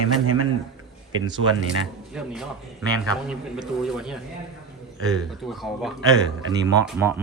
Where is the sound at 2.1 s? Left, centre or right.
Centre.